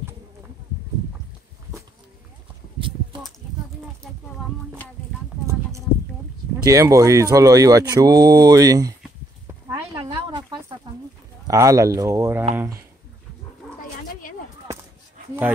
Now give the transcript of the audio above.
Poquito dije aquel que vamos y adelante va la gran percha. ¿Quién vos? Y solo iba Chuy. Ay, la Laura falta también. Ah, la Laura. Dayana viene.